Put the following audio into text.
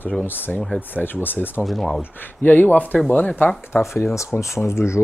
Tô jogando sem o headset, vocês estão ouvindo o áudio. E aí o Afterburner, tá? Que tá ferindo as condições do jogo.